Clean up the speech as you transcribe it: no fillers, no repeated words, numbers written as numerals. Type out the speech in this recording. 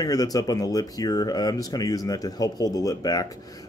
Finger that's up on the lip here, I'm just kind of using that to help hold the lip back.